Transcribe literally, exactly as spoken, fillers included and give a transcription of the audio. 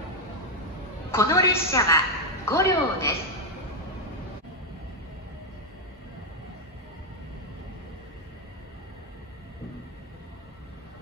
この列車はご両です。